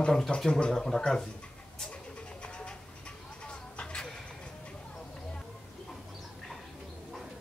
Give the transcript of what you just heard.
Nitafutie nguo za kwenda kazi.